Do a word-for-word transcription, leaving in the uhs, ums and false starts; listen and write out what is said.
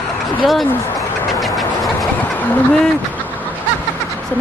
Yun. Ang lamig.